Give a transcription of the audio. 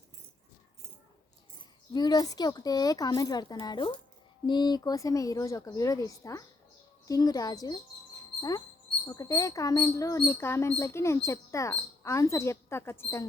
వీడియోస్కి ఒకటే కామెంట్ పెడుతున్నాడు. నీ కోసమే ఈరోజు ఒక వీడియో తీస్తా కింగ్ రాజు. ఒకటే కామెంట్లు, నీ కామెంట్లకి నేను చెప్తా, ఆన్సర్ చెప్తా ఖచ్చితంగా.